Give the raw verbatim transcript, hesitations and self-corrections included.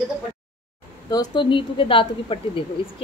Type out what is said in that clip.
दोस्तों नीतू के दांतों की पट्टी देखो, इसकी।